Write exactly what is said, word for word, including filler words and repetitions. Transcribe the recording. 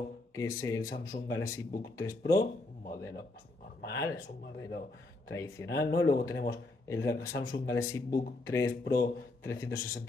Que es el Samsung Galaxy Book tres Pro, un modelo, pues, normal, es un modelo tradicional, ¿no? Luego tenemos el Samsung Galaxy Book tres Pro trescientos sesenta.